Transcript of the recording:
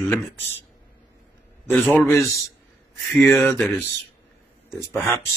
Limits. There is always fear, there's perhaps